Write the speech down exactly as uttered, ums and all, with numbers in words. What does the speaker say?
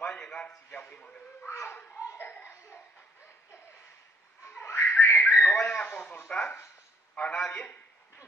Va a llegar si ya fuimos bendecidos. No vayan a consultar a nadie.